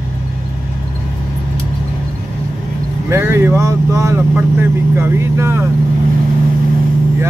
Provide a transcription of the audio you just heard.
Me ha llevado toda la parte de mi cabina. Ya.